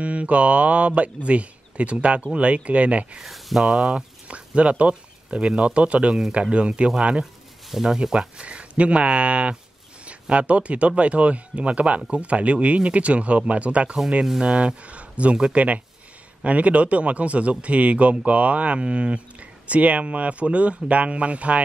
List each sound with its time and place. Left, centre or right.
0.0 s speech: right
3.2 s speech: centre
3.6 s speech: centre
3.9 s speech: right
7.7 s speech: centre
8.4 s speech: right
14.9 s a sound: right
15.5 s speech: right